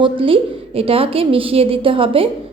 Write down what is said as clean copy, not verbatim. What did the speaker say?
Smoothly এটাকে মিশিয়ে দিতে হবে।